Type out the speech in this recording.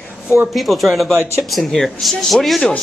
Four people trying to buy chips in here. What are you doing?